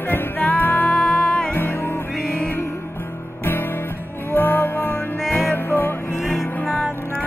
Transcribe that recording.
Se zaljubim u ovo nebo iznad.